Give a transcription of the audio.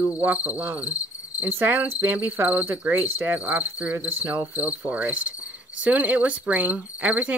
Walk alone. In silence, Bambi followed the great stag off through the snow-filled forest. Soon it was spring. Everything